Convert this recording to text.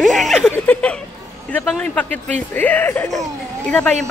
Isa pa nga yung pocket face. Isa pa yung.